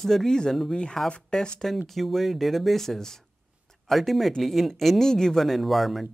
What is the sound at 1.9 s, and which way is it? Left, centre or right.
Speech, centre.